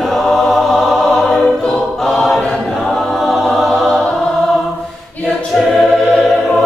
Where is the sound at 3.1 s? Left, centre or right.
Centre.